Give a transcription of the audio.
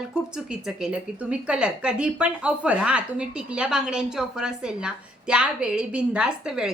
खूप चुकीचं केलं की तुम्ही कलर कधी पण ऑफर, हा तुम्ही टिकल्या बांगड्यांची ऑफर असेल ना त्यावेळी बिनधास्त वेळ.